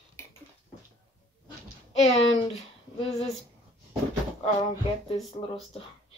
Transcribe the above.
And this is, I don't get this little stuff.